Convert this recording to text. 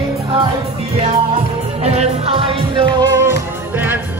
Idea, and I know that.